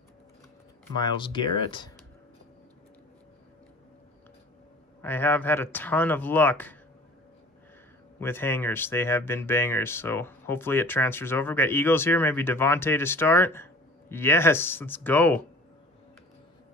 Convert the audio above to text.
Myles Garrett. I have had a ton of luck with hangers. They have been bangers, so hopefully it transfers over. We've got Eagles here, maybe Devontae to start. Yes, let's go.